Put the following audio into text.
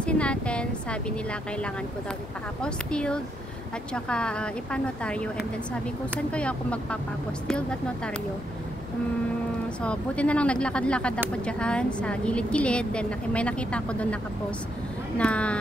Natin, sabi nila kailangan ko daw ipa-apostille at saka ipa-notaryo. And then sabi ko, saan kaya ako magpapa-apostille at notaryo? So, buti na lang naglakad-lakad ako dyan sa gilid-gilid. Then may nakita ko doon nakapost na.